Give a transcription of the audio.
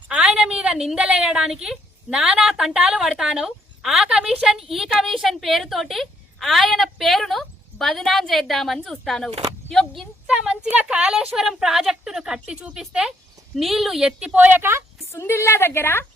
ఆయన మీద నిందలేయడానికి నానా తంటాలు పడతాను. ఆ కమిషన్ ఈ కమిషన్ పేరుతోటి ఆయన పేరును బదనాం చేద్దామని చూస్తాను. ఇంత మంచిగా కాళేశ్వరం ప్రాజెక్టును కట్టి చూపిస్తే నీళ్లు ఎత్తిపోయాక సుందిళ్ల దగ్గర